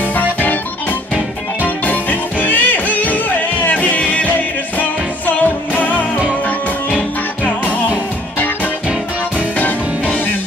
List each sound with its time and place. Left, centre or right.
0.0 s music: left